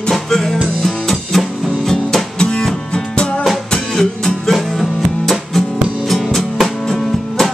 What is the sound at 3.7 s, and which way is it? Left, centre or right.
Music, centre.